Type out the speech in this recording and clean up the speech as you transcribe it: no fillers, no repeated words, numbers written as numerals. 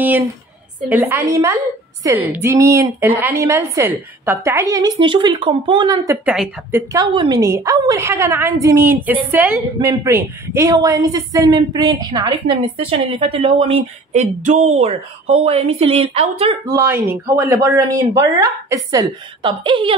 مين؟ ال animal cell. دي مين؟ ال animal cell. طب تعالي يا ميس نشوف ال component بتاعتها بتتكون من إيه. أول حاجة أنا عندي مين؟ ال cell membrane. إيه هو يا ميس ال cell membrane؟ إحنا عرفنا من ال session اللي فات اللي هو مين؟ ال door. هو يا ميس الايه؟ ال outer lining، هو اللي بره مين؟ بره ال cell. طب إيه هي؟